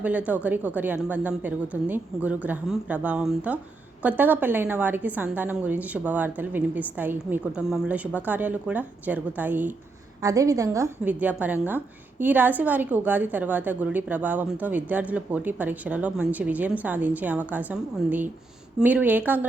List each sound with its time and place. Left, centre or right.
0.0 s a woman's voice: centre